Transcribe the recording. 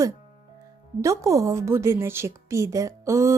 До кого в будиночок піде Л?